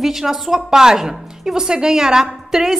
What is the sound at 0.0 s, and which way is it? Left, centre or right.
A woman's voice, centre.